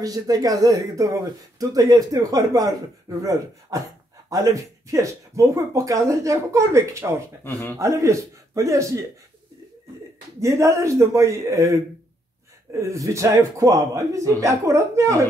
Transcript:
Się tej gazety, to tutaj jest w tym Horbarzu, ale wiesz, mógłbym pokazać jakąkolwiek książkę, ale wiesz, ponieważ nie należy do moich zwyczajów kłamać, więc akurat miałem.